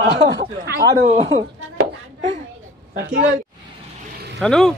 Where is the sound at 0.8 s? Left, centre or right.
Right.